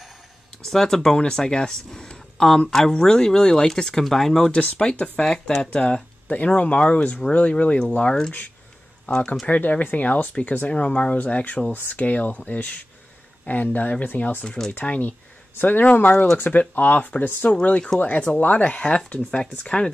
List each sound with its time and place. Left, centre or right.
0.7 s speech: centre
4.5 s speech: left
5.2 s speech: centre
6.2 s speech: left
9.0 s speech: left
11.7 s speech: left
17.5 s speech: left